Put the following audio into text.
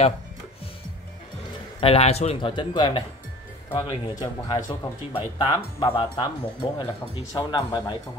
Đây là hai số điện thoại chính của em này. Các bác liên hệ cho em qua hai số 0978 338 14 hay là 0965 77.